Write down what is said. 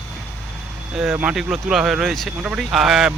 মাটিগুলো তোলা হয়ে রয়েছে। মোটামুটি।